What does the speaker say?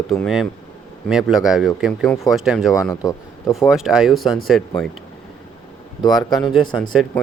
હતું. મેં મેપ લગાવ્યો, કેમ કે હું ફર્સ્ટ ટાઈમ જવાનો હતો. તો ફર્સ્ટ આવ્યું સનસેટ પોઈન્ટ, દ્વારકાનું જે સનસેટ પોઈન્ટ.